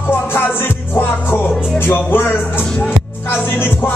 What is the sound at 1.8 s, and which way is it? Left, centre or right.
Music, left.